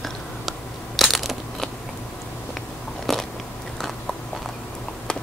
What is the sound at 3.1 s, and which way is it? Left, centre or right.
Biting, centre.